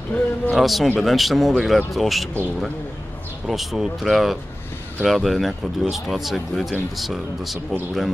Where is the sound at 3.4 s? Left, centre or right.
Centre.